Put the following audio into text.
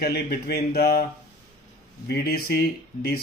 Between the VDC, DC.